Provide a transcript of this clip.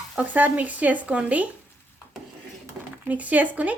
ఒకసారి మిక్స్ చేసుకోండి. మిక్స్ చేసుకుని.